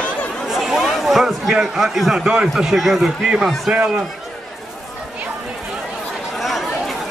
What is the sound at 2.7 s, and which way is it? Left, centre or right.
Speech, centre.